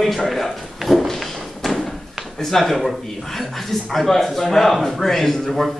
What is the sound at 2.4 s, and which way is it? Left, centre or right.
A man's voice, centre.